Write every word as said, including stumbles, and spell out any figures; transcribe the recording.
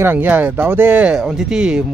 Rang ya daude ontiti.